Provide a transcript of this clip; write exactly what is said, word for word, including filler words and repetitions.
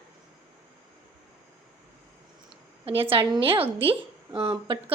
पण या चाळणीने अगदी पटकन.